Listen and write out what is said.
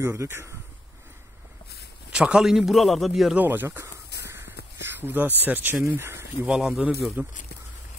Gördük. Çakal ini buralarda bir yerde olacak. Şurada serçenin yuvalandığını gördüm.